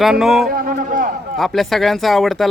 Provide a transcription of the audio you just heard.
मित्रांनो, आपल्या सगळ्यांचा आवडता.